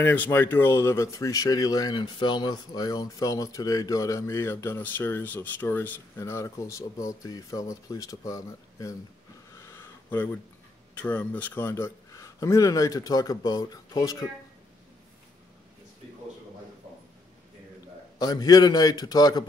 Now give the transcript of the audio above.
My name is Mike Doyle. I live at 3 Shady Lane in Falmouth. I own FalmouthToday.me. I've done a series of stories and articles about the Falmouth Police Department and what I would term misconduct. I'm here tonight to talk about Speak closer to the microphone. Can't hear the back. I'm here tonight to talk about